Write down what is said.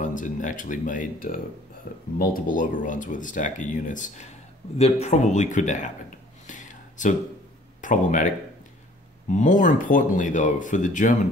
And actually made multiple overruns with a stack of units that probably couldn't have happened. So problematic. More importantly, though, for the German